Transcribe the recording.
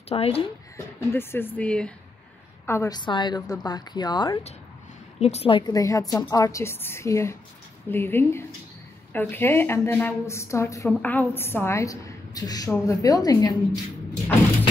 Tidying. And this is the other side of the backyard. Looks like they had some artists here living. Okay, and then I will start from outside to show the building and after.